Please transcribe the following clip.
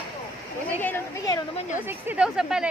May yellow naman yun. 260 daw sa palengke.